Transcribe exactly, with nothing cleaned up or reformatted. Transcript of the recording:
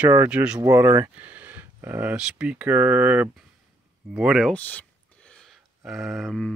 Chargers, water, uh, speaker, what else? Um,